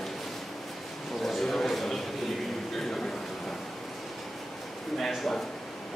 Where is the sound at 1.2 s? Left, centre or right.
Centre.